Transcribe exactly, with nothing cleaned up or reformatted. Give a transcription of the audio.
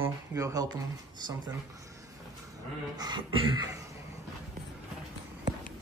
Go help him something. Mm.